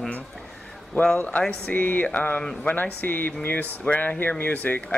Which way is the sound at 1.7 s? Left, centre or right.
Left.